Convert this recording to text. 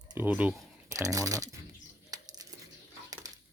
ดูแข็งหมดแล้ว